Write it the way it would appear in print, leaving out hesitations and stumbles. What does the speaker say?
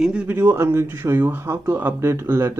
In this video, I'm going to show you how to update latest.